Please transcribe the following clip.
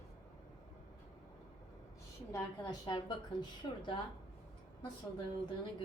Şimdi arkadaşlar bakın şurada nasıl dağıldığını.